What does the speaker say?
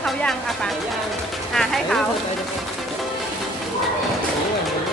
เขายังอ่ะปะ อ่ะให้เขา